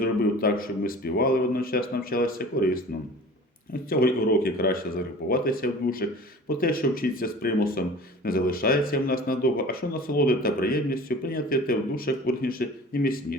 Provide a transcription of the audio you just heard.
Зробив так, щоб ми співали, водночас навчалися корисно. З цього й уроки краще закарбуватися в душах, бо те, що вчиться з примусом, не залишається в нас надовго, а що насолоди та приємністю прийняти те в душах корисніше і міцніше.